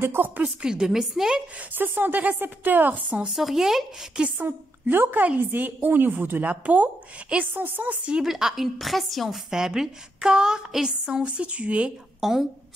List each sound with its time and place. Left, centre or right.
0.0 s a woman's voice: right
0.4 s a woman's voice: centre
1.8 s a woman's voice: right
3.3 s speech: centre
4.2 s a woman's voice: right
8.3 s a woman's voice: centre
12.2 s a woman's voice: centre